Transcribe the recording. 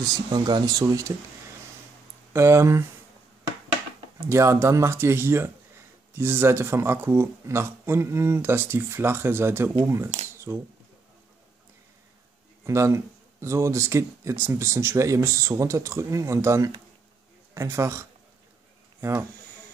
Das sieht man gar nicht so richtig. Ja, und dann macht ihr hier diese Seite vom Akku nach unten, dass die flache Seite oben ist. So. Und dann so, das geht jetzt ein bisschen schwer. Ihr müsst es so runterdrücken und dann einfach, ja.